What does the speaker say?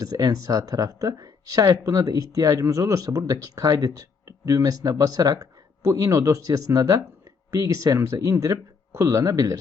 En sağ tarafta. Şayet buna da ihtiyacımız olursa buradaki kaydet düğmesine basarak bu ino dosyasına da bilgisayarımıza indirip kullanabiliriz.